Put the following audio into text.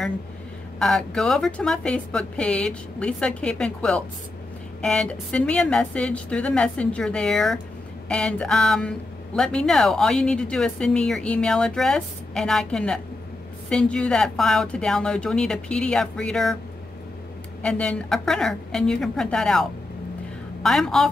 Go over to my Facebook page, Lisa Capen Quilts, and send me a message through the messenger there, and let me know. All you need to do is send me your email address and I can send you that file to download. You'll need a PDF reader and then a printer, and you can print that out. I'm off.